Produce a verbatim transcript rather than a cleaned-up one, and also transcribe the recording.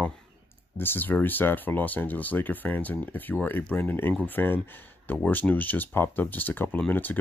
This is very sad for Los Angeles Laker fans, and if you are a Brandon Ingram fan, the worst news just popped up just a couple of minutes ago.